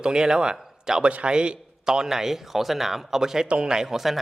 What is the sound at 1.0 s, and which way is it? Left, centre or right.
A man's voice, right.